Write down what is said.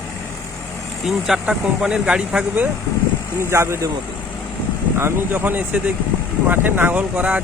3-4টা কোম্পানির গাড়ি থাকবে, তিনি যাবে ডেমোতে। আমি যখন এসে দেখি মাঠে নাঙল করা।